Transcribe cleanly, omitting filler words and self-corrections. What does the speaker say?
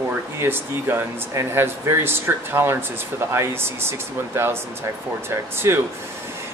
For ESD guns and has very strict tolerances for the IEC 61000 Type 4 Type 2.